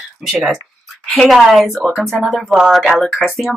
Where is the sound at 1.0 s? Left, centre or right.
Centre.